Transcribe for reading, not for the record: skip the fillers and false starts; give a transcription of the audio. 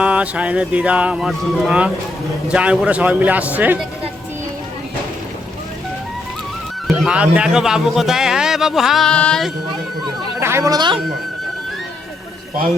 সায়নের দিদা, আমার মা, জামাইবুড়া সবাই মিলে আসছে। আর দেখো বাবু কোথায়? হ্যাঁ বাবু হাই, একটা হাই বলে দাও।